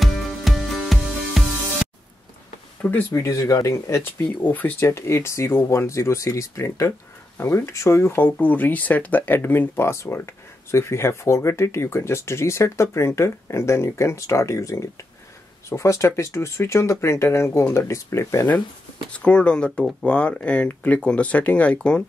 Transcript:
Today's video is regarding HP OfficeJet 8010 series printer. I'm going to show you how to reset the admin password. So if you have forgot it, you can just reset the printer and then you can start using it. So first step is to switch on the printer and go on the display panel. Scroll down the top bar and click on the setting icon.